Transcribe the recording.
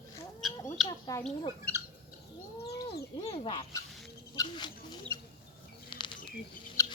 อุ้ย จับไก่นี่ลูก เออ ว่ะ